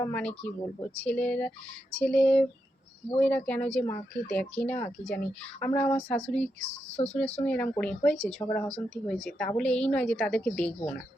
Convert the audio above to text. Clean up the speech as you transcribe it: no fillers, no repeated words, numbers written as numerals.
মানে কী বলবো, ছেলে বউয়েরা কেন যে মাকে দেখে না কি জানি। আমরা আমার শাশুড়ি শ্বশুরের সঙ্গে এরম করি, হয়েছে ঝগড়া অশান্তি হয়েছে, তা বলে এই নয় যে তাদেরকে দেখবো না।